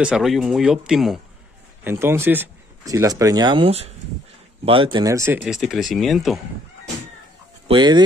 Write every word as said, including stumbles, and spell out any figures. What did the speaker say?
Desarrollo muy óptimo. Entonces, si las preñamos, va a detenerse este crecimiento. Puede.